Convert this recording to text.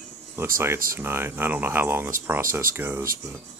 Looks like it's tonight. I don't know how long this process goes, but.